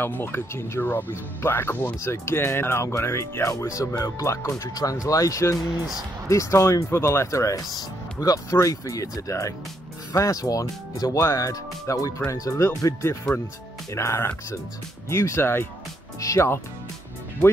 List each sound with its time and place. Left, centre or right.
0.0 s speech: left
16.2 s speech: left